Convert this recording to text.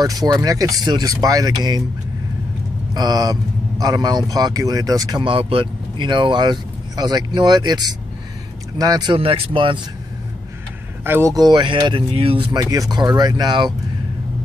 For. I mean, I could still just buy the game out of my own pocket when it does come out, but you know, I was like, you know what, it's not until next month. I will go ahead and use my gift card right now.